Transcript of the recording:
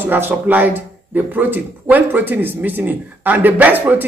You have supplied the protein. When protein is missing, and the best protein.